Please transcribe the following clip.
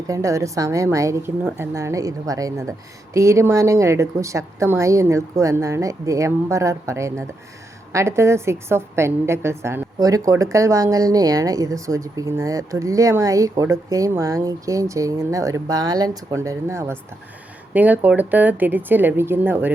എടുക്കേണ്ട ഒരു സമയമായിരിക്കുന്നു എന്നാണ് ഇത് പറയുന്നത്. തീരുമാനങ്ങൾ എടുക്കൂ, ശക്തമായി നിൽക്കൂ എന്നാണ് the emperor പറയുന്നത്. അടുത്തത് six of pentacles ആണ്. ഒരു കൊടുക്കൽ വാങ്ങലിനെയാണ് ഇത് സൂചിപ്പിക്കുന്നത്. തുല്യമായി കൊടുക്കുകയും വാങ്ങിക്കുകയും ചെയ്യുന്ന ഒരു ബാലൻസ് കൊണ്ടുവരുന്ന അവസ്ഥ. നിങ്ങൾ കൊടുത്തത് തിരിച്ച് ലഭിക്കുന്ന ഒരു.